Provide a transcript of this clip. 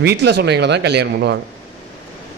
வீட்டில் சொன்னவங்களை தான் கல்யாணம் பண்ணுவாங்க.